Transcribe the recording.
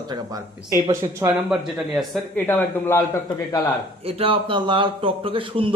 টাকা per piece. এই পাশে 6 নাম্বার যেটা নিয়ে আসছেন, এটাও একদম লাল টকটকে কালার। এটা আপনার লাল টকটকে সুন্দর।